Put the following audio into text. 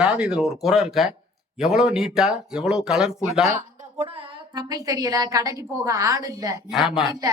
அதாவது இதுல ஒரு குறை இருக்க, எவ்வளவு நீட்டா எவ்வளவு கலர்ஃபுல்லா. அங்க கூட தமிழ் தெரியல, கடைக்கு போக ஆள் இல்ல. ஆமா.